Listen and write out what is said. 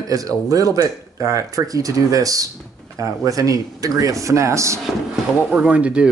It's a little bit tricky to do this with any degree of finesse, but what we're going to do